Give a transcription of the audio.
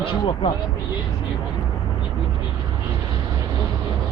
Чего, как?